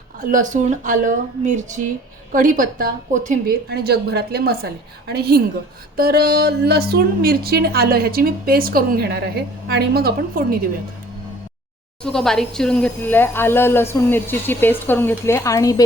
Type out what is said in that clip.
लसूण, आलं, मिरची, कढीपत्ता, कोथिंबीर आणि जगभरातले मसाले आणि हिंग. तर लसूण, मिरची आणि आलं ह्याची मी पेस्ट करून घेणार आहे आणि मग आपण फोडणी देऊयात. चुका बारीक चिरून घेतलेलं आहे. आलं, लसूण, मिरचीची पेस्ट करून घेतली आहे आणि.